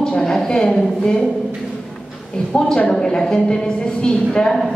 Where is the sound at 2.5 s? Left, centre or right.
Centre.